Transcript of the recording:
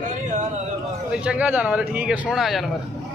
नहीं, चंगा जानवर है, ठीक है, सोहना जानवर।